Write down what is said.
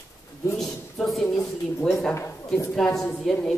Víš, co si myslí Błecha, keď skáče z jednej